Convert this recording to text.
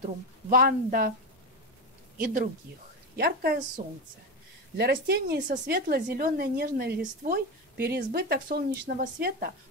Ванда и других. Яркое солнце. Для растений со светло-зеленой нежной листвой переизбыток солнечного света